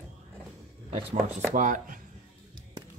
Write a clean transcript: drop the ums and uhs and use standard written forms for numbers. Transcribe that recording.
X marks the spot.